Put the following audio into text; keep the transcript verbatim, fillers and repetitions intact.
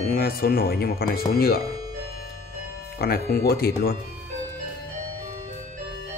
Số nổi nhưng mà con này số nhựa. Con này khung gỗ thịt luôn.